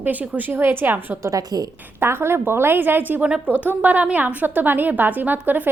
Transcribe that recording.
বেশি খুশি হয়েছি আমসত্ত্বটা খেয়ে। তাহলে বলাই যায় জীবনে প্রথমবার আমি আমসত্ত্ব বানিয়ে বাজিমাত করে।